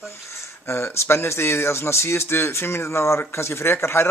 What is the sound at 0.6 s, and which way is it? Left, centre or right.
Speech, left.